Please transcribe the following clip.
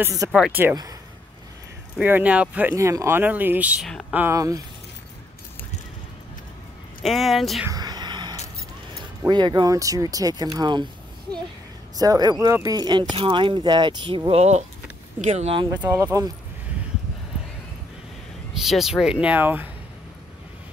This is a part two. We are now putting him on a leash. And we are going to take him home. So it will be in time that he will get along with all of them. It's just right now,